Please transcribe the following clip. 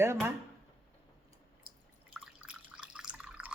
เด้อ มา